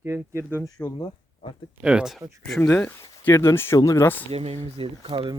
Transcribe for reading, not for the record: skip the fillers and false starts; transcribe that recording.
Geri dönüş yoluna artık Evet. yavaştan çıkıyoruz. Şimdi geri dönüş yolunu biraz Yemeğimizi yedik, kahvemizi.